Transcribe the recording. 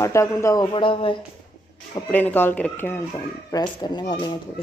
आटा गूंदा हुआ पड़ा हुआ है, कपड़े निकाल के रखे हुए हैं, प्रेस करने वाले हैं थोड़े।